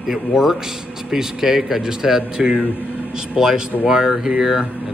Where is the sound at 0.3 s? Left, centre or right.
Centre.